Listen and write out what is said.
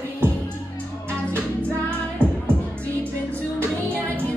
As you dive deep into me, I can.